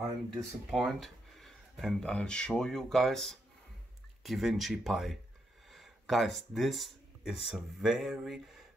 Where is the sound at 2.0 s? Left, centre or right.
Centre.